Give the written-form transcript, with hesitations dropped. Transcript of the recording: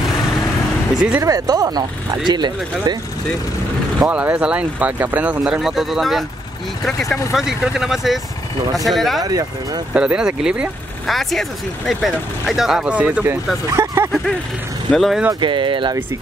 ¿Y sí sirve de todo o no? Al chile. Sí, ¿Sí? Sí. ¿Cómo la ves, Alain? Para que aprendas a andar en moto tú también. Y creo que está muy fácil, creo que nada más es Nomás acelerar. Y a frenar. ¿Pero tienes equilibrio? Ah, sí, eso sí, no hay pedo. Ahí te vas a ver cómo Ah, pues sí, es que meto un putazo. No es lo mismo que la bicicleta.